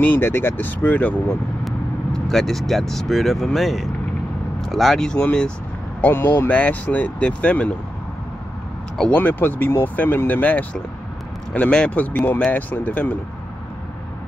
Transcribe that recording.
Mean that they got the spirit of a woman. Got the spirit of a man. A lot of these women are more masculine than feminine. A woman supposed to be more feminine than masculine. And a man supposed to be more masculine than feminine.